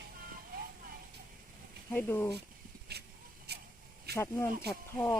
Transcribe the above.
ให้ดู ฉัตรเงินฉัตรทอ